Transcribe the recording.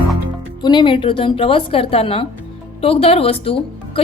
पुणे मेट्रोतून प्रवास करताना टोकदार वस्तू.